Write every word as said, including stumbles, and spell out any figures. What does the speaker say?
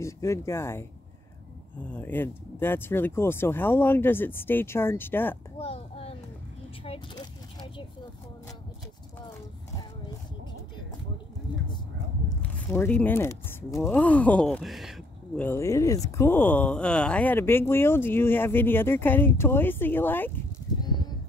He's a good guy. Uh, and that's really cool. So how long does it stay charged up? Well, um, you charge if you charge it for the full amount, which is twelve hours, you can get forty minutes. forty minutes. Whoa. Well, it is cool. Uh, I had a big wheel. Do you have any other kind of toys that you like? Mm,